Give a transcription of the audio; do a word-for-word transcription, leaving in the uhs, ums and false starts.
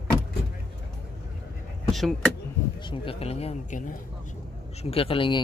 Shum shumka qilinganmikan? Shumka qilingan.